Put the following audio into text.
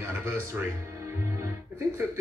Anniversary. I think that